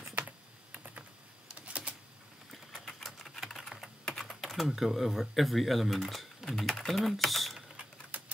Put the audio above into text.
Then we go over every element in the elements.